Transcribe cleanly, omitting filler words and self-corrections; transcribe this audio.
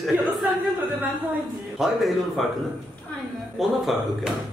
Ya da sen hello de, ben hi diyeyim. Hi ve hello'nun farkı ne? Aynı. Ondan fark yok yani.